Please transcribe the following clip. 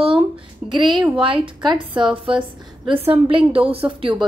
Firm grey white cut surface resembling those of tuberculosis.